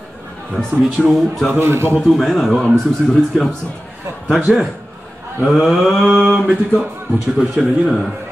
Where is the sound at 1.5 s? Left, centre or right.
Right.